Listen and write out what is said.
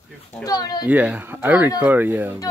Yeah, I record, yeah.